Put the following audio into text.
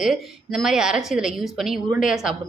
இந்த மாதிரி அரைச்சி இதில் யூஸ் பண்ணி உருண்டையாக சாப்பிடும்.